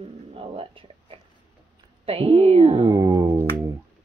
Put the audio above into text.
Electric. Bam. Ooh.